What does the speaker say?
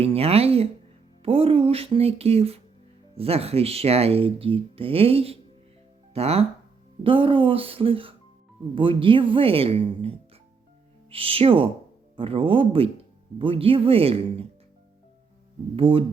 Зупиняє порушників, захищає дітей та дорослих. Будівельник. Що робить будівельник?